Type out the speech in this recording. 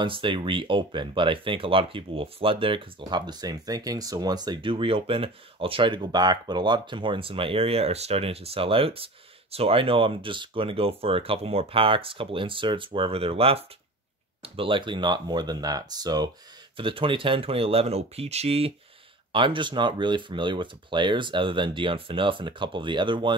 Once they reopen. But I think a lot of people will flood there because they'll have the same thinking. So once they do reopen, I'll try to go back. But a lot of Tim Hortons in my area are starting to sell out. So I know I'm just going to go for a couple more packs, a couple inserts wherever they're left, but likely not more than that. So for the 2010-2011 O-Pee-Chee, I'm just not really familiar with the players other than Dion Phaneuf and a couple of the other ones.